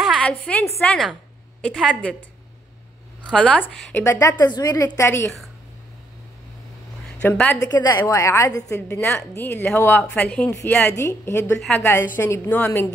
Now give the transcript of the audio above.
2000 سنة اتهدت. خلاص، يبقى ده تزوير للتاريخ. عشان بعد كده هو إعادة البناء دي اللي هو فالحين فيها دي، يهدوا الحاجة علشان يبنوها من.